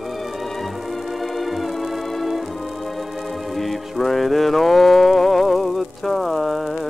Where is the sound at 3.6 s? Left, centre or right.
Centre.